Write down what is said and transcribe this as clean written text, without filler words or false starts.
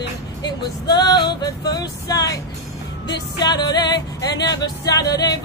It was love at first sight. This Saturday and every Saturday.